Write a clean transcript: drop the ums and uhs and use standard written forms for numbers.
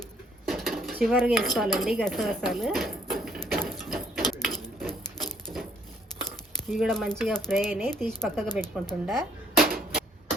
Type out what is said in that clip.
చివరిగా వేసుకోవాలండి గసగసాలు. ఇవి కూడా మంచిగా ఫ్రై అయినాయి, తీసి పక్కకు పెట్టుకుంటుండా.